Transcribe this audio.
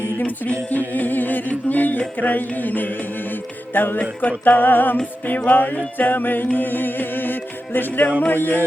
Білім світі рідні є країни, та легко там співається мені, лиш для моєї.